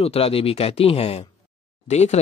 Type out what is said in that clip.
उत्तरा देवी कहती हैं, देख।